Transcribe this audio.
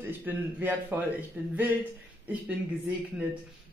Ich bin wertvoll, ich bin wild, ich bin gesegnet.